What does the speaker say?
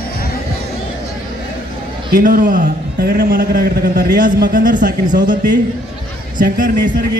ಇನ್ನೋರ್ವ ಟಗರಿನ ಮಾಲಕರಾಗಿರ್ತಕ್ಕಂಥ Riyaz ಮಕಂದರ್ ಸಾಕಿನ Saundatti, Shankar Nesargi.